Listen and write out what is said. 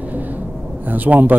There's one on both.